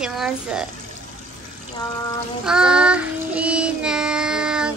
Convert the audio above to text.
します。あー、いいね。